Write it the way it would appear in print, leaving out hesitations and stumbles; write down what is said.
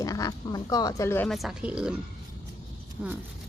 นะคะ มันก็จะเลื้อยมาจากที่อื่น